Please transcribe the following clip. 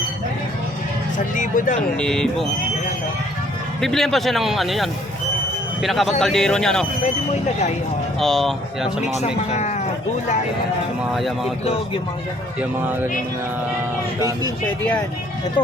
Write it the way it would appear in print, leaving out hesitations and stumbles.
1,000 daw. 1,000. Ayan, oh. Bibilihan pa siya ng ano yan. Pinakabagkaldero niya, no? Pwede mo ilagay. Oh. Oo, yan sa mga Pang-mix ng mix. mga gulay, mga Sa mga, yan, mga itlog, yung mga gano'n. Yung mga ganyan mga gamit. Baking, pwede yan. Ito,